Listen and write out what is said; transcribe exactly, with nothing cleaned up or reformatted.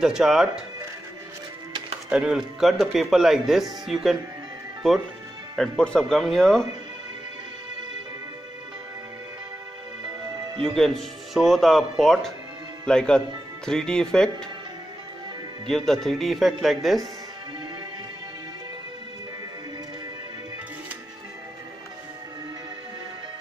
The chart, and we will cut the paper like this. You can put and put some gum here. You can show the pot like a three D effect. Give the three D effect like this.